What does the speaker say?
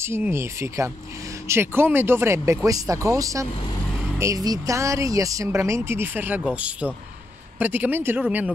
Significa? Cioè, come dovrebbe questa cosa evitare gli assembramenti di Ferragosto? Praticamente loro mi hanno